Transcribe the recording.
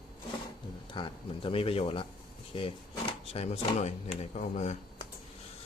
ถาดเหมือนจะไม่ประโยชน์ละ โอเค ใช้มันสักหน่อย ไหนๆก็เอามา